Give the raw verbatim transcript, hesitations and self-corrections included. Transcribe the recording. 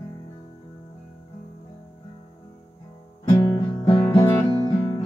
(no speech)